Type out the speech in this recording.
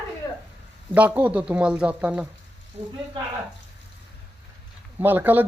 दाखवतो तुम्हाला जाताना. मालकाला.